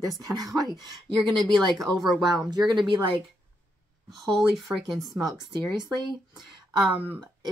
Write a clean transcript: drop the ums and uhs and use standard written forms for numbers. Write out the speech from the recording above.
This kind of like, you're going to be like overwhelmed. You're going to be like, holy freaking smoke, seriously?